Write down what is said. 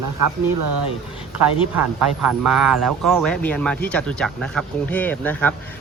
นะครับนี่เลย ใครที่ผ่านไปผ่านมาแล้วก็แวะเวียนมาที่จตุจักรนะครับ กรุงเทพนะครับ